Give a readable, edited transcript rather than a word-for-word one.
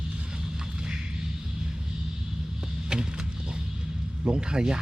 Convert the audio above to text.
ลงท่ายาก